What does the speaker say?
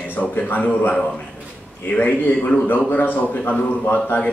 සෞඛ්‍ය කඳවුරු අරවා මෑත. ඒ වෙයිදී ඒගොල්ලෝ උදව් කරා සෞඛ්‍ය කඳවුරු පවත්වාගෙන.